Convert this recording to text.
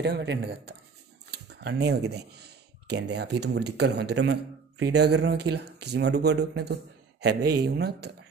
වැටෙන්න ගත්තා. අන්න ඒ වගේ දැන්. කියන්නේ දැන් අපි හිතමුකෝ දික්කල් හොඳටම ක්‍රීඩා කරනවා කියලා කිසිම අඩුපාඩුවක් නැතුව. හැබැයි ඒ වුණත්.